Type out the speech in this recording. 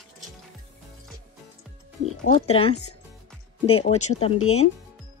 Y otras de 8 también.